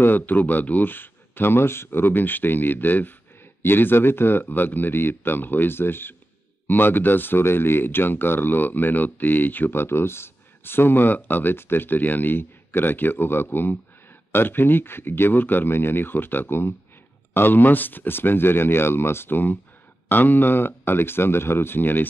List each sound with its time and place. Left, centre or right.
0.0 s speech: left